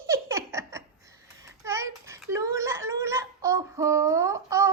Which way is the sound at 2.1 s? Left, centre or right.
Centre.